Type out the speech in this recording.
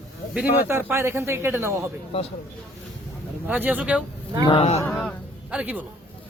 বিনিময়ে তার পায়ের এখান থেকে কেটে নেওয়া হবে। রাজি আছো কেউ? না। আরে কি বলো?